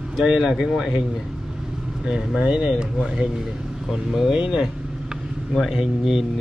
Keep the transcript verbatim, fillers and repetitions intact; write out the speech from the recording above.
Đây là cái ngoại hình này, này máy này, này ngoại hình này còn mới này, ngoại hình nhìn.